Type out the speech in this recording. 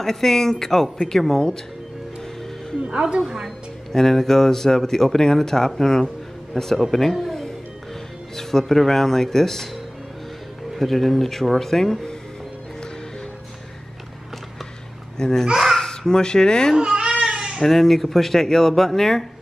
I think, oh, pick your mold. I'll do heart. And then it goes with the opening on the top. No, no, that's the opening. Just flip it around like this. Put it in the drawer thing. And then smush it in. And then you can push that yellow button there.